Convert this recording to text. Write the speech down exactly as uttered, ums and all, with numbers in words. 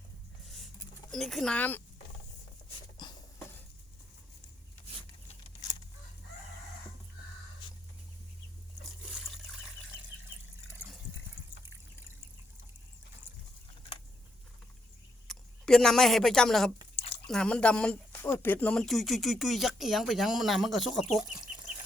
นี่คือน้ำ เปลี่ยนน้ำไม่ให้ประจำแล้วครับ น้ำมันดำมันโอ้ยเป็ดเนาะมันจุยจุยจุยจุยยักอีหยังไปหยังมันน้ำมันก็สกปรก